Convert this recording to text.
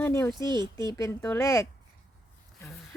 นิ้วชี้ตีเป็นตัวเลข